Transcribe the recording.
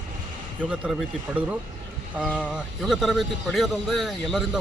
ಯೋಗ ತರಬೇತಿ ಪಡೆದರು. ಯೋಗ ತರಬೇತಿ ಪಡೆಯೋದಲ್ಲದೆ ಎಲ್ಲರಿಂದ.